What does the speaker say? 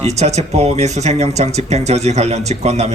2차 체포 및 수색영장 집행 저지 관련 직권남용.